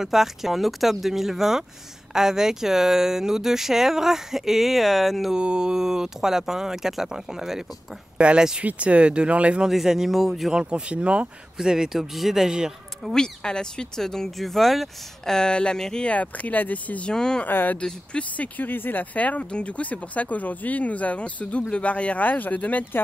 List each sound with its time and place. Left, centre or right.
0.0 s speech: centre
5.3 s speech: centre
8.2 s speech: right
9.7 s speech: centre
10.5 s speech: centre
11.5 s speech: centre
13.1 s speech: centre
15.3 s speech: centre
16.1 s speech: left
17.1 s speech: centre
17.5 s speech: left